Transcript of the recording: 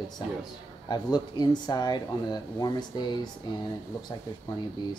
Good sign. Yes. I've looked inside on the warmest days, and it looks like there's plenty of bees.